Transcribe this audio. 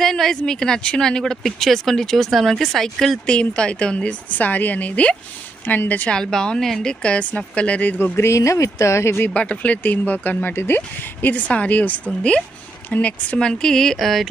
Design wise మీకు నచ్చిన అన్ని కూడా పిక్ చేసుకోండి. చూస్తున్నారు మనకి సైకిల్ థీమ్తో అయితే ఉంది శారీ అనేది. అండ్ చాలా బాగున్నాయండి. స్నఫ్ కలర్, ఇదిగో green with heavy butterfly theme work అనమాట. ఇది శారీ వస్తుంది. నెక్స్ట్ మనకి ఇట్లా.